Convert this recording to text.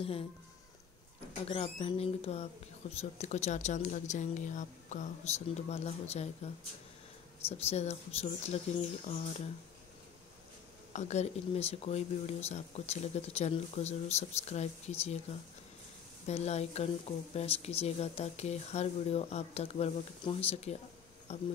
हैं। अगर आप पहनेंगे तो आपकी खूबसूरती को चार चांद लग जाएंगे, आपका हुस्न दुबाला हो जाएगा, सबसे ज़्यादा खूबसूरत लगेंगी। और अगर इनमें से कोई भी वीडियोस आपको अच्छे लगे तो चैनल को ज़रूर सब्सक्राइब कीजिएगा, बेल आइकन को प्रेस कीजिएगा ताकि हर वीडियो आप तक बर वक्त पहुंच सके। अब।